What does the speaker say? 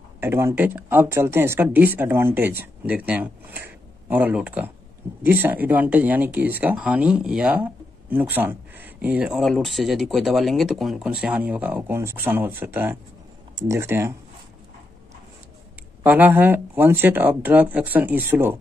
Advantage. अब चलते हैं इसका डिसएडवांटेज देखते हैं ओरल रूट का। डिसएडवांटेज यानी कि इसका हानि या नुकसान। ये ओरल रूट से यदि कोई दवा लेंगे तो कौन कौन से हानि होगा और कौन नुकसान हो सकता है, देखते हैं। पहला है onset of drug action is slow।